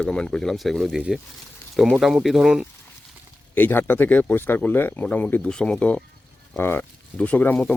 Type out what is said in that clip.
Recommend করেছিলাম সেগুলো দিয়েছি। তো মোটামুটি ধরুন এই ঝাড়টা থেকে পরিষ্কার করলে মোটামুটি 200 গ্রাম মতো।